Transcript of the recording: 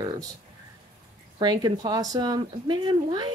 Franken Possum. Man, why